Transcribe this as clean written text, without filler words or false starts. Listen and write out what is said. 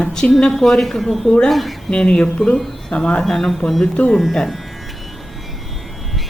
చిన్న కోరికకు కూడా నేను ఎప్పుడూ సమాధానం పొందుతూ ఉంటాను.